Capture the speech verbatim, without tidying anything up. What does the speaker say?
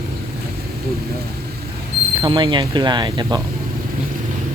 บุญเนาะ เข้ามายังคือหลายแต่บอก